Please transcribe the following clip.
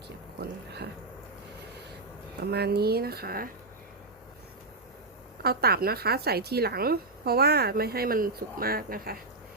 เขียบคนนะคะ ประมาณนี้นะคะ เอาตับนะคะใส่ทีหลัง เพราะว่าไม่ให้มันสุกมากนะคะ